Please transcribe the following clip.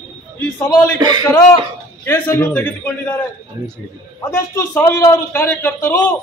ಈ ಸವಾಲಿಗೋಸ್ಕರ ಕೇಸನ್ನು ತೆಗೆದುಕೊಂಡಿದ್ದಾರೆ. ಅದೆಷ್ಟು ಸಾವಿರಾರು ಕಾರ್ಯಕರ್ತರು.